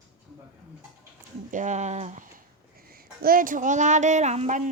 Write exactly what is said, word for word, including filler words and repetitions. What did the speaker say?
야, 왜 전화를 안 받?